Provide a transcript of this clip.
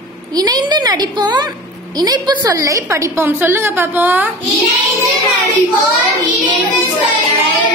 இணைந்து நடிப்போம், இணைப்பு சொல்லை படிப்போம். சொல்லுங்க பாப்போம். இணைந்து நடிப்போம், இணைப்பு சொல்லை.